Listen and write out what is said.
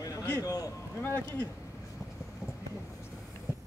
Aquí, Kiki.